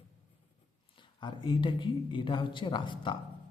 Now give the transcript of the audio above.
আর এইটা কি? এটা হচ্ছে রাস্তা।